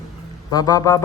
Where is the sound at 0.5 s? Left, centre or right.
Centre.